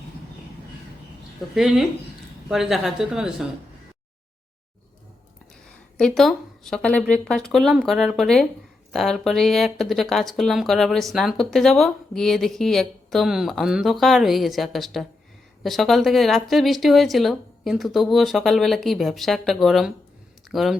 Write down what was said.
তো খেয়ে নিই, পরে দেখাচ্ছে তোমাদের সঙ্গে। এই তো সকালে ব্রেকফাস্ট করলাম, করার পরে তারপরে একটা দুটো কাজ করলাম, করার পরে স্নান করতে যাব, গিয়ে দেখি একদম অন্ধকার হয়ে গেছে আকাশটা। তো সকাল থেকে রাত্রে বৃষ্টি হয়েছিল, কিন্তু তবুও সকালবেলা কি ব্যবসা একটা গরম গরম।